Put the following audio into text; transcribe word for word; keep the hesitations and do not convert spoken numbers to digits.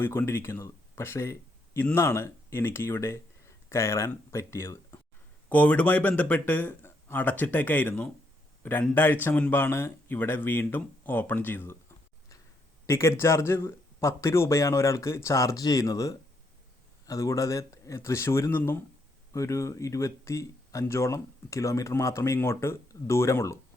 പോയിക്കൊണ്ടിരിക്കുന്നത്. പക്ഷേ ഇന്നാണ് എനിക്ക് ഇവിടെ കയറാൻ പറ്റിയത്. കോവിഡുമായി ബന്ധപ്പെട്ട് അടച്ചിട്ടേക്കായിരുന്നു. രണ്ടാഴ്ച മുൻപാണ് ഇവിടെ വീണ്ടും ഓപ്പൺ ചെയ്തത്. ടിക്കറ്റ് ചാർജ് പത്ത് രൂപയാണ് ഒരാൾക്ക് ചാർജ് ചെയ്യുന്നത്. അതുകൂടാതെ തൃശ്ശൂരിൽ നിന്നും ഒരു ഇരുപത്തി അഞ്ചോളം കിലോമീറ്റർ മാത്രമേ ഇങ്ങോട്ട് ദൂരമുള്ളൂ.